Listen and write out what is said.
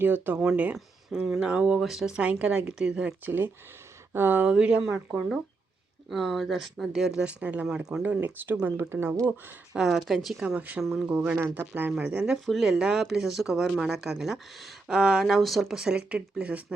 Video ತೊಗೊಂಡೆ. ನಾವು ಹೋಗೋಷ್ಟು ಸಾಯಂಕಾಲ ಆಗಿತ್ತು ಇದು ಆ್ಯಕ್ಚುಲಿ. ವಿಡಿಯೋ ಮಾಡಿಕೊಂಡು ದರ್ಶನ, ದೇವ್ರ ದರ್ಶನ ಎಲ್ಲ ಮಾಡಿಕೊಂಡು ನೆಕ್ಸ್ಟು ಬಂದ್ಬಿಟ್ಟು ನಾವು ಕಂಚಿ ಕಾಮಾಕ್ಷಮ್ಮನಿಗೆ ಹೋಗೋಣ ಅಂತ ಪ್ಲ್ಯಾನ್ ಮಾಡಿದೆ. ಅಂದರೆ ಫುಲ್ ಎಲ್ಲ ಪ್ಲೇಸಸ್ಸು ಕವರ್ ಮಾಡೋಕ್ಕಾಗಲ್ಲ, ನಾವು ಸ್ವಲ್ಪ ಸೆಲೆಕ್ಟೆಡ್ ಪ್ಲೇಸಸ್ನ.